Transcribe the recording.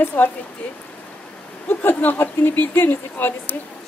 Sarf ettiği bu kadına haddini bildiriniz ifadesi.